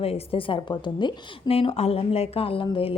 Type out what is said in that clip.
వేస్తే సరిపోతుంది. నేను అల్లం లేక అల్లం వేయలేదు.